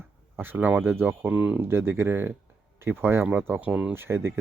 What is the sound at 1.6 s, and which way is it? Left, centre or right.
Speech, right.